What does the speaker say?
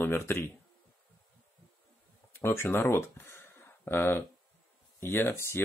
Номер 3. В общем, народ, я все.